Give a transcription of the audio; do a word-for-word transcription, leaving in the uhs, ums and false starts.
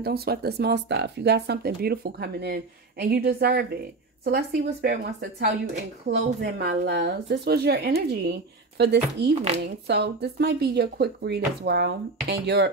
Don't sweat the small stuff. You got something beautiful coming in and you deserve it. So let's see what Spirit wants to tell you in closing, my loves. This was your energy for this evening. So this might be your quick read as well, and your